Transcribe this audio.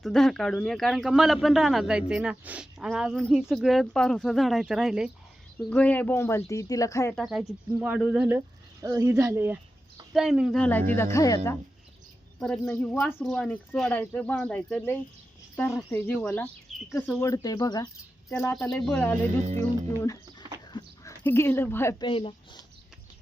तू धार काढून ये, कारण का मला पण रानात जायचंय ना. आणि अजून ही सगळं पारोसा झाडायचं राहिले. गया बोंबालती, तिला खाया टाकायची. वाढू झालं, ही झालं या टायमिंग झालाय तिचा खायाचा. परत ना ही वासरू आणि सोडायचं बांधायचं लय त्रास आहे जीवाला. ते कसं वडतंय बघा त्याला. आता लय बळ आलंय दूध पिऊन पिऊन. गेलं बाय प्यायला.